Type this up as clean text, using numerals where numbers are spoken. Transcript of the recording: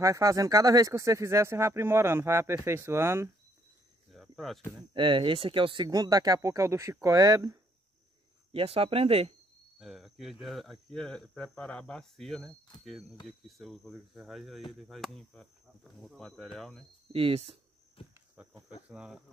Vai fazendo, cada vez que você fizer, você vai aprimorando, vai aperfeiçoando. É a prática, né? É, esse aqui é o segundo, daqui a pouco é o do Chico Coeb. E é só aprender. É, aqui a ideia aqui é preparar a bacia, né? Porque no dia que seu Rodrigo Ferraz, aí ele vai vir para um outro material, né? Isso. Para confeccionar.